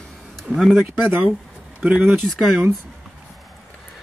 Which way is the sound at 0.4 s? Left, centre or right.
Centre.